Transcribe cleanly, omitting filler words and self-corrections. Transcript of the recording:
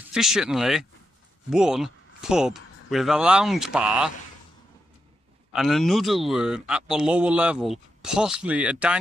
Efficiently run pub with a lounge bar and another room at the lower level, possibly a dining.